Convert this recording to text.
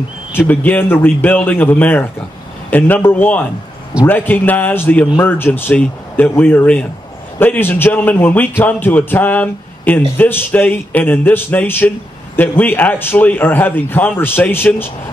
To begin the rebuilding of America. And number one, recognize the emergency that we are in. Ladies and gentlemen, when we come to a time in this state and in this nation that we actually are having conversations